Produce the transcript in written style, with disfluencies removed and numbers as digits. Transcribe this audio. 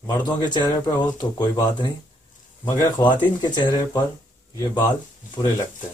मर्दों के चेहरे पर हो तो कोई बात नहीं, मगर ख़वातीन के चेहरे पर ये बाल बुरे लगते हैं।